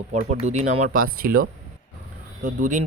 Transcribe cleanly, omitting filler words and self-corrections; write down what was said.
পরপর দুদিন আমার পাস ছিল। তো দুদিন।